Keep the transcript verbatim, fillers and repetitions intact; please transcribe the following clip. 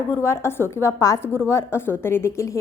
गुरुवार असो किंवा पाच गुरुवार असो तरी देखील हे.